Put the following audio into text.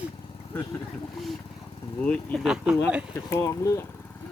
โอ้ย อีเดือดตัวเจ้าของเรื่อง